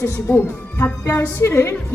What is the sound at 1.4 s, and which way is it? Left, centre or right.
Music, left.